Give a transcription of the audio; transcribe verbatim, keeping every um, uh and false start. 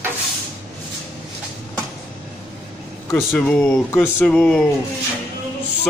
Que c'est beau, que c'est beau.